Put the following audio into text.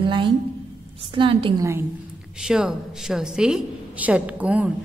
Line, slanting line. श से षटकोण।